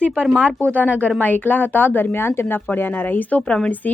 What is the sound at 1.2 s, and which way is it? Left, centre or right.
Speech, left.